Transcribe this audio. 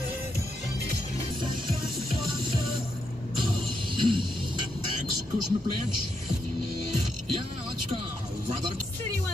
Excuse me, please. Yeah, Achka, rather. City.